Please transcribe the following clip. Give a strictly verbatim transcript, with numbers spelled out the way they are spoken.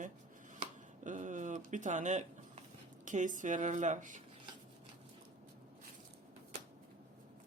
Ee, bir tane case verirler.